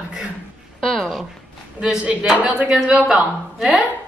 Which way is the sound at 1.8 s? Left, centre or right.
Centre.